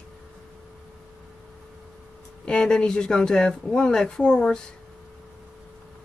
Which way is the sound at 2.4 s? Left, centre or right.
Centre.